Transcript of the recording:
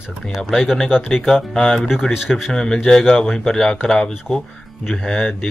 सकते हैं। अप्लाई करने का तरीका वीडियो के डिस्क्रिप्शन में मिल जाएगा, वहीं पर जाकर आप इसको जो है देख।